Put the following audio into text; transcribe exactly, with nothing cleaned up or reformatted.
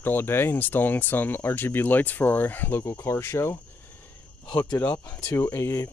All day installing some R G B lights for our local car show. Hooked it up to a